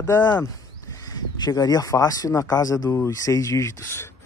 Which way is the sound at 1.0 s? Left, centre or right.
Left.